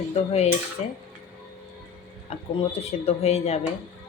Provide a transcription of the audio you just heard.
সেদ্ধ হয়ে এসছে, আর কুমড়ো তো সেদ্ধ হয়ে যাবে।